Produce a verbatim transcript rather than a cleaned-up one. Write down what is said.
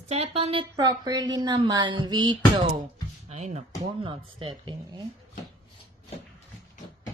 Step on it properly naman, Vito. Ay, naku, not stepping eh.